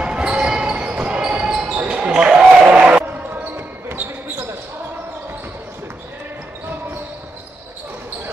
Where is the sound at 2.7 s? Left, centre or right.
Right.